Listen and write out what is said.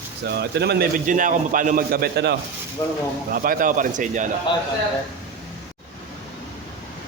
So, ito naman may video na ako kung paano magkabit ano. Mapakita ko pa rin sa inyo ano.